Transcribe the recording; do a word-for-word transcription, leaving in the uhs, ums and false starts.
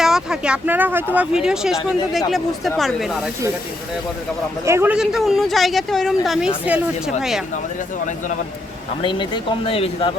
দেওয়া থাকে, আপনারা হয়তো বা ভিডিও শেষ পর্যন্ত দেখলে বুঝতে পারবেন। আড়াইশো টাকা তিনশো টাকা গজের কাপড় আমরা এগুলো কিন্তু অন্য জায়গাতে ওইরকম দামেই সেল হচ্ছে ভাইয়া। কিন্তু আমাদের কাছে অনেকজন আবার আমরা এমনিতেই কম দামে বেশি, তারপর।